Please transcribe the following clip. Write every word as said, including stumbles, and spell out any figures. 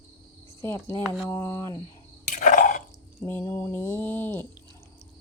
แซ่บแน่นอน เมนูนี้